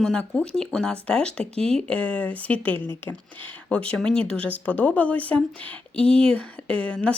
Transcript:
На кухні у нас теж такі світильники. В общем, мені дуже сподобалося. І